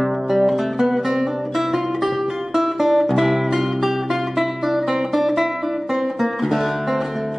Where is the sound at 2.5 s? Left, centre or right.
Centre.